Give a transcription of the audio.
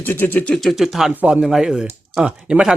จุด transform ยังไงเอ่ยอ่ะยังไม่ทัน